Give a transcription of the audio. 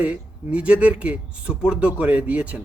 নিজেদেরকে সুপর্দ করে দিয়েছেন।